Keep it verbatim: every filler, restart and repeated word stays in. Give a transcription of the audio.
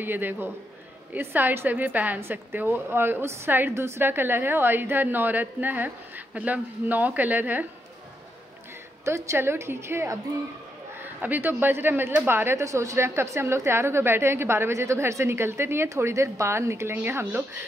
ये देखो इस साइड से भी पहन सकते हो, और उस साइड दूसरा कलर है और इधर नवरत्न है, मतलब नौ कलर है। तो चलो ठीक है, अभी अभी तो बज रहे मतलब बारह, तो सोच रहे हैं कब से हम लोग तैयार होकर बैठे हैं कि बारह बजे तो घर से निकलते नहीं है, थोड़ी देर बाद निकलेंगे हम लोग।